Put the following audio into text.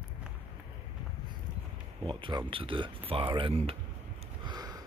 Walked round to the far end.